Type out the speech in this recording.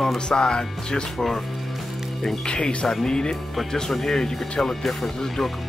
On the side just for in case I need it, but this one here, you can tell the difference. Let's do a